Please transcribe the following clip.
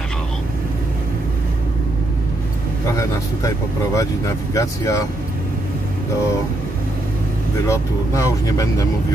Trochę nas tutaj poprowadzi nawigacja do wylotu. No już nie będę mówił.